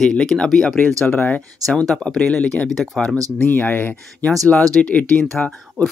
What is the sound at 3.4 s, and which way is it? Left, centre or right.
Speech, left.